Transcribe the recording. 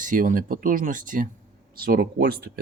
Всі вони потужності 40 вольт.